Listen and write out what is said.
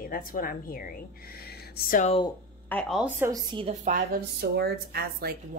That's what I'm hearing. So I also see the Five of Swords as like